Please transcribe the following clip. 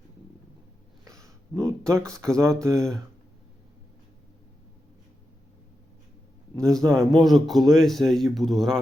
Ну, так сказати. Не знаю, може, колись я її буду грати.